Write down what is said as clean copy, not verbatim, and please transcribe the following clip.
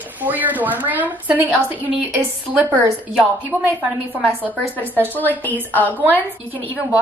For your dorm room. Something else that you need is slippers. Y'all, people made fun of me for my slippers, but especially like these UGG ones. You can even walk